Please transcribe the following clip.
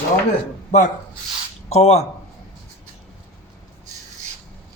Abi bak. Kovan.